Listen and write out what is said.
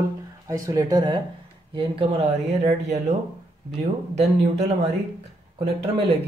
Isolator है, ये incomer आ रही है red yellow blue, then neutral हमारी कनेक्टर में लगी।